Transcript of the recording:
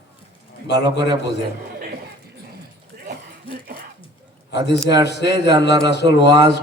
ভালো করে বুঝেন। হাদিসে আসছে যে আল্লাহ রাসূল ওয়াজ।